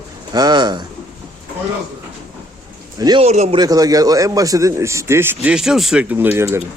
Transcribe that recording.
Ha. Poyrazlı. Niye oradan buraya kadar gel? O en başta dedin, değiştiriyor musun sürekli bunların yerlerini?